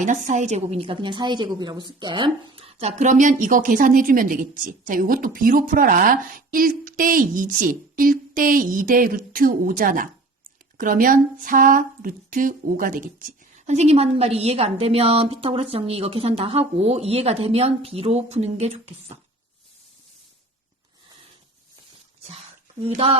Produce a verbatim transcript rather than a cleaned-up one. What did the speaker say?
마이너스 사의 제곱이니까 그냥 사의 제곱이라고 쓸게. 자, 그러면 이거 계산해주면 되겠지. 자, 이것도 B로 풀어라. 일 대 이지. 일 대 이 대 루트 오잖아. 그러면 사 루트 오가 되겠지. 선생님 하는 말이 이해가 안 되면 피타고라스 정리 이거 계산 다 하고 이해가 되면 B로 푸는 게 좋겠어. 자, 그 다음.